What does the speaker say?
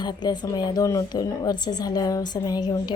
घरातल्या समया 2-2 वर्ष झालं समया घेऊन.